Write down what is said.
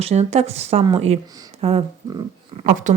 Так само і автомобіль.